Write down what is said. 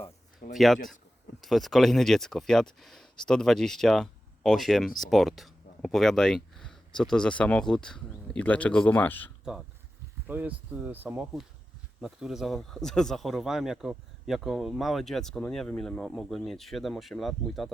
Fiat, twoje kolejne dziecko, Fiat 128 Sport. Opowiadaj, co to za samochód i dlaczego go masz. Tak, to jest samochód, na który zachorowałem jako małe dziecko. No nie wiem, ile mogłem mieć, 7-8 lat. Mój tata